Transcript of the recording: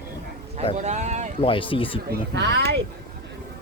แต่140นะ